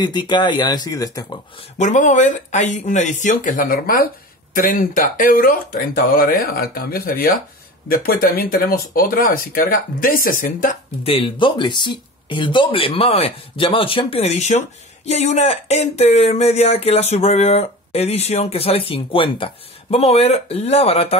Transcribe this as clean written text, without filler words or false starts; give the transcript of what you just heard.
Crítica y análisis de este juego. Bueno, vamos a ver, hay una edición que es la normal, 30 euros, 30 dólares al cambio sería. Después también tenemos otra, a ver si carga, de 60, del doble, sí, el doble, madre mía, llamado Champion Edition. Y hay una intermedia que es la Survivor Edition, que sale 50. Vamos a ver la barata.